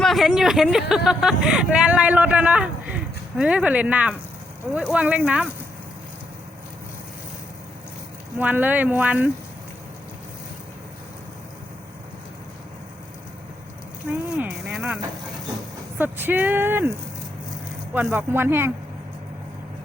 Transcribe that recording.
เห็นอยู่เห็นอยู่ แลนไล่รถแล้วนะ เฮ้ยเพิ่นเล่นน้ำอุ้ยอ้วงเล่นน้ำ มวนเลยมวน นี่แน่นอน สดชื่น อ้วนบอกมวนแห้ง